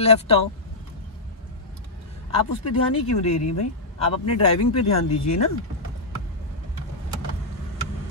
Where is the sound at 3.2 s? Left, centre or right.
Left.